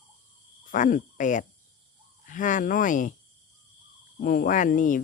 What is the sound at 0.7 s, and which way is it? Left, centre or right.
Cricket, left.